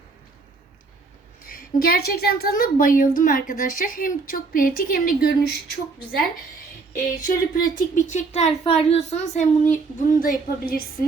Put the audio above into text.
Gerçekten tadına bayıldım arkadaşlar. Hem çok pratik hem de görünüşü çok güzel. Şöyle pratik bir kek tarifi arıyorsanız hem bunu da yapabilirsiniz.